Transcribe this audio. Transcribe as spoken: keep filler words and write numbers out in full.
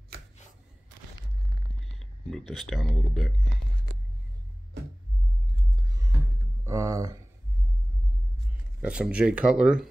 Move this down a little bit. Uh, got some Jay Cutler.